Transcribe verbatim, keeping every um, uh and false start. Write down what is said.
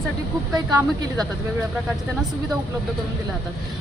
साठी खूप काही कामं केली जातात, वेगवेगळ्या प्रकारची त्यांना सुविधा उपलब्ध करून दिल्या जातात.